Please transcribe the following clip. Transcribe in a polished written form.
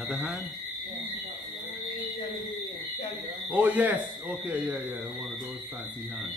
Another hand? Oh, yes. Okay, yeah. One of those fancy hands.